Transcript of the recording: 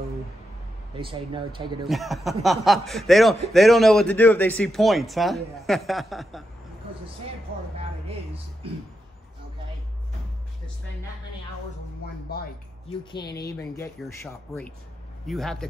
They say, no, take it over. They don't know what to do if they see points, huh? Yeah. Because the sad part about it is, okay, to spend that many hours on one bike, you can't even get your shop rate. You have to